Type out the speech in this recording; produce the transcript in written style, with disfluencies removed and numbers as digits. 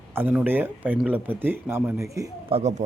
அதனுடைய பயன்களை பற்றி நாம் இன்றைக்கி பார்க்க போகிறோம்.